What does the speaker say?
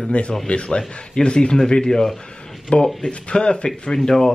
Than this, obviously. You'll see from the video, but it's perfect for indoors.